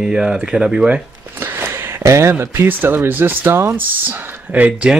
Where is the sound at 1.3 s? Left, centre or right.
Right.